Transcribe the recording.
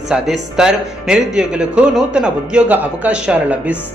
సాధిస్తారు. నిరుద్యోగులకు నూతన ఉద్యోగ అవకాశాలు లభిస్తాయి.